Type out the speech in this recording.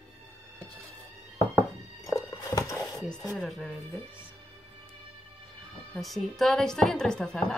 Y esto de los rebeldes. Así, toda la historia en tres tazas.